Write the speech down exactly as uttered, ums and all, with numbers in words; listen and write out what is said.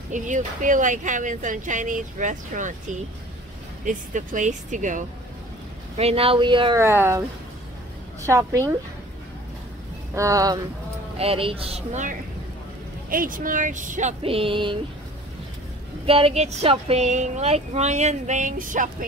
If you feel like having some Chinese restaurant tea, this is the place to go. Right now we are um, shopping um, at H Mart. H Mart shopping. Gotta get shopping like Ryan Bang shopping.